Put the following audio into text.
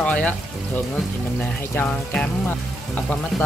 Rồi á, thường thì mình hay cho cám Aquamaster.